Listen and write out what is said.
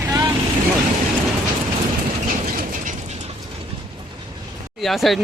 या साईड.